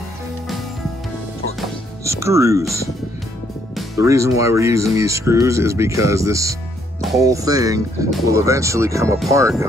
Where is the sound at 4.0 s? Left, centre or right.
Centre.